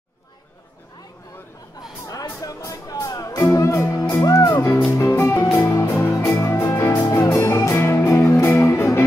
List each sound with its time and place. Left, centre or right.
1.8 s music: left
5.9 s music: left